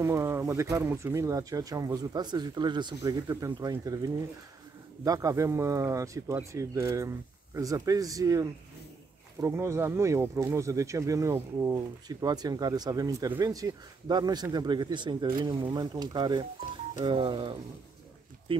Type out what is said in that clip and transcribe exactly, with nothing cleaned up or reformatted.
Mă, mă declar mulțumit la ceea ce am văzut astăzi. Utilajele sunt pregătite pentru a interveni dacă avem uh, situații de zăpezi. Prognoza nu e o prognoză, decembrie nu e o, o situație în care să avem intervenții, dar noi suntem pregătiți să intervenim în momentul în care uh,